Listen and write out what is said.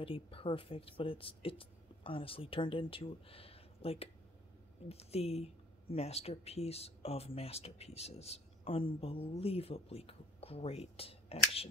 Perfect, but it's honestly turned into like the masterpiece of masterpieces. Unbelievably great action.